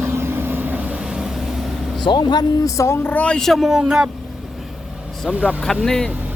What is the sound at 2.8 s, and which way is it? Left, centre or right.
Speech, left.